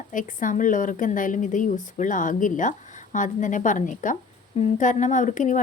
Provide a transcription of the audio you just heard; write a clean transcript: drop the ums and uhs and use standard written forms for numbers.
Exam ഉള്ളവർക്ക് എന്തായാലും ഇത് യൂസ്ഫുൾ ആകില്ല, ആദ്യം തന്നെ പറഞ്ഞേക്കാം. കാരണം അവർക്ക് ഇനി